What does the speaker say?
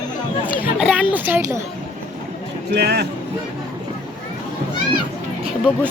अरे अण्णू साईडला. हे बघू.